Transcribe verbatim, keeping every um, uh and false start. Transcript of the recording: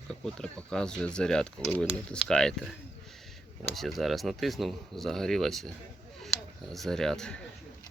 Котра показує заряд, коли ви натискаєте. Ось я зараз натиснув, загорілося заряд.